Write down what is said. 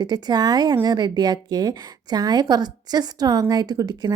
എന്നിട്ട് ചായ അങ്ങ് റെഡിയാക്കിയേ. ചായ കുറച്ച് സ്ട്രോങ് ആയിട്ട് കുടിക്കണം.